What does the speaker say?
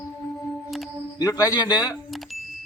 మీరు ట్రై చేయండి.